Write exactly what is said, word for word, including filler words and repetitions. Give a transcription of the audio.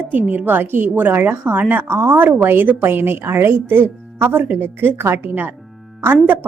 நிர்வாகி ஒரு அழகான ஆறு வயது பையனை அழைத்து அவர்களுக்கு காட்டினார். அந்த.